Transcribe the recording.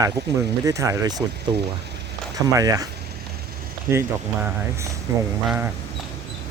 ายพวกมึงไม่ได้ถ่ายอะไรส่วนตัว ทำไมอ่ะ นี่ดอกไม้งงมาก